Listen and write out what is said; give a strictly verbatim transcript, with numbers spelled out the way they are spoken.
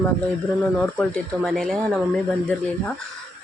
ಮಗಳು ಇಬ್ಬರೂ ನೋಡ್ಕೊಳ್ತಿತ್ತು ಮನೇಲೆ. ನಮ್ಮ ಮಮ್ಮಿ ಬಂದಿರಲಿಲ್ಲ.